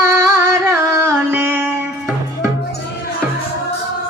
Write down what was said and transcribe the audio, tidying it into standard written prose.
લે.